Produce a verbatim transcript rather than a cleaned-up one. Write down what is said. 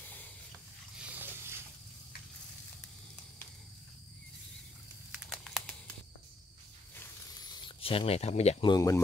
Sáng nay thăm cái giặt mương bên.